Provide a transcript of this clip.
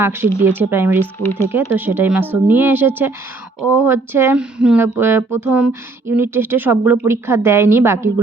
Marksheet দিয়েছে primary school থেকে, তো সেটাই মাসুম নিয়ে এসেছে। ও হচ্ছে প্রথম ইউনিট টেস্টে সবগুলো পরীক্ষা দেয়নি, বাকিগুলো।